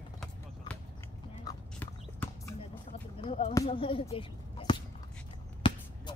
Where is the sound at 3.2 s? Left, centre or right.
Left.